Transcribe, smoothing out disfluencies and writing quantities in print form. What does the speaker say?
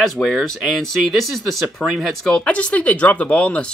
Jazwares. And see, this is the Supreme head sculpt. I just think they dropped the ball on the